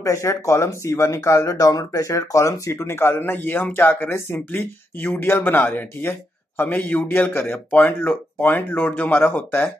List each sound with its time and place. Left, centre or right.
0.0 s speech: left